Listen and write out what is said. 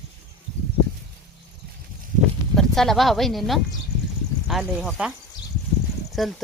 बरं चला भाऊ बहिणींनो, आलोय हो का, चलतो.